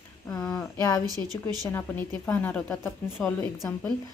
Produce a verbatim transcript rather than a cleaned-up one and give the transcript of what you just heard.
या विषयाचे क्वेश्चन आपण इथे पाहणार आहोत. आता आपण सॉल्व एक्झाम्पल.